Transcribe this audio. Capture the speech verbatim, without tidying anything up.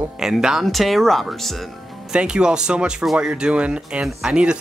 and Dante Robertson. Thank you all so much for what you're doing, and I need to